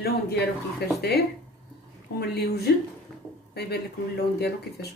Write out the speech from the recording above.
اللون ديالو كيفاش داير، وملي وجد غيبان لكم اللون ديالو كيفاش.